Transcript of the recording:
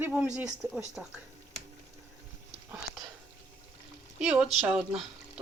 Хлібом з'їсти ось так. От. І от ще одна.